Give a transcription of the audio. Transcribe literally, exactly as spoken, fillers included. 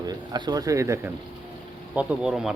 আশেপাশে এই দেখেন কত বড় মার্কেট।